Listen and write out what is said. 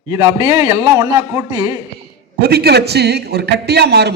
இது அப்படியே எல்லாம் ஒண்ணா கூட்டி கொதிக்க வச்சு ஒரு கட்டியா மாறும்.